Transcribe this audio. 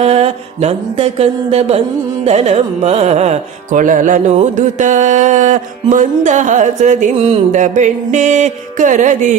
ನಂದಕಂದ ಬಂದನಮ್ಮ ಕೊಳಲನೂದುತ ಮಂದಹಾಸದಿಂದ ಬೆಣ್ಣೆ ಕರದಿ.